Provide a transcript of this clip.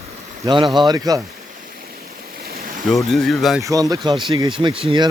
Yani harika. Gördüğünüz gibi ben şu anda karşıya geçmek için yer